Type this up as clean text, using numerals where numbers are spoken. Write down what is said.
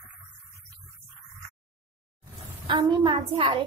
আমি মাঝে আরেক।